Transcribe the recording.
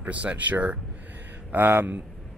Sure.